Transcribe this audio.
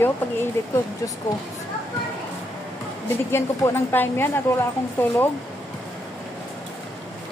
Pag i-edit ko, Diyos ko. Binigyan ko po ng time yan at wala akong tulog.